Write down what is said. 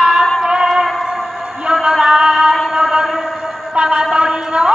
夜空彩る玉取りの。